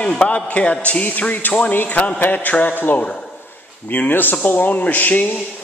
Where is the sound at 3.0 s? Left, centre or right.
Centre.